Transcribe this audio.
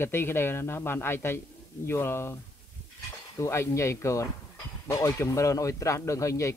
ទីក្តីណាបានអាចតែយល់តួឯកញ៉ៃកើតបើអុយចម្រើនអុយត្រាស់ដឹងហើយញ៉ៃ។